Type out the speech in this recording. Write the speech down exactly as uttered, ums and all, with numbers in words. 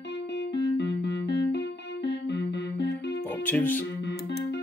Octaves.